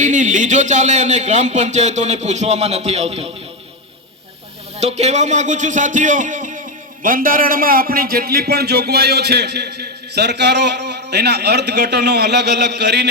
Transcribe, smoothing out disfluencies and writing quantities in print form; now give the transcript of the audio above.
લીજો ચાલે અને ગ્રામ પંચાયતોને પૂછવામાં નથી આવતું. તો કહેવા માંગુ છું સાથીઓ, બંધારણમાં આપણી જેટલી પણ જોગવાઈઓ છે, સરકારો એના અર્થઘટનો અલગ અલગ કરીને.